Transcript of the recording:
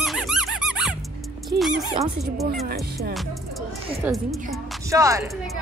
Que isso? Nossa, de borracha. Gostosinho. Chora.